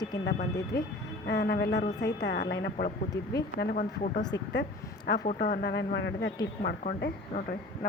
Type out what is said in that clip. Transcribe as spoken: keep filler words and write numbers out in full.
ಡಿಸ್ಟಿಕ್ಕಿಂದ ಬಂದಿದ್ವಿ. ನಾವೆಲ್ಲರೂ ಸಹಿತ ಲೈನಪ್ ಒಳಗೆ ಕೂತಿದ್ವಿ. ನನಗೊಂದು ಫೋಟೋ ಸಿಕ್ತು. ಆ ಫೋಟೋವನ್ನು ನಾನು ಏನು ಮಾಡಿದೆ, ಕ್ಲಿಕ್ ಮಾಡಿಕೊಂಡೆ ನೋಡಿರಿ.